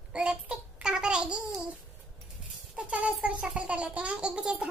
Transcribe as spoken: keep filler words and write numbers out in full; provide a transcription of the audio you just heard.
Lipstick कहाँ पर आएगी? तो चलो इसको भी शफल कर लेते हैं। एक भी चीज।